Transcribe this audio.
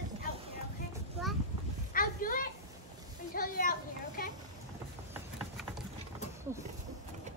Out here, okay? What? I'll do it until you're out here, okay?